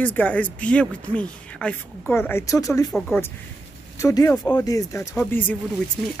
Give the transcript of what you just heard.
Please guys, bear with me. I forgot. I totally forgot. Today of all days that hubby is even with me.